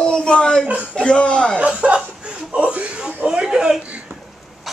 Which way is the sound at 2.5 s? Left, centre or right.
Right.